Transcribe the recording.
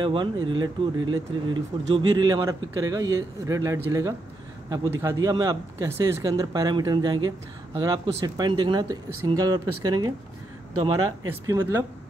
1, relay 2, relay 3, relay 4, जो भी relay हमारा पिक करेगा ये रेड लाइट जलेगा। मैं आपको दिखा दिया। मैं अब कैसे इसके अंदर पैरामीटर में जाएंगे। अगर आपको सेट पॉइंट देखना है तो सिंगल बार प्रेस करेंगे तो हमारा SP मतलब।